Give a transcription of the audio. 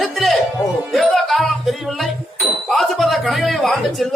ஏதோ காரணம் தெரியவில்லை, பாசுபத கணைகளை வாங்க செல்வ.